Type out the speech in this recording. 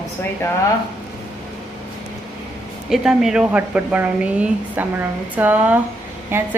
है त। यता मेरो हटपट बनाउने सामानहरू छ। यहाँ।